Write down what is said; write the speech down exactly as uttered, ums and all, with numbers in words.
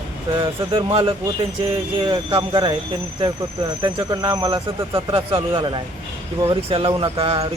स- सदर मालक व त्यांचे जे कामगार आहेत त्यांच्या त्यांच्याकडनं आम्हाला सततचा त्रास चालू झालेला आहे की बाबा रिक्षा लावू नका.